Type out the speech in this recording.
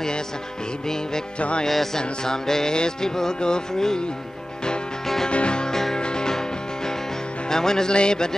He'd be victorious, and someday his people go free. And when his Labor